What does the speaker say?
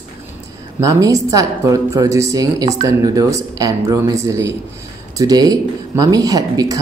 Mamee started producing instant noodles and vermicelli. Today, Mamee had become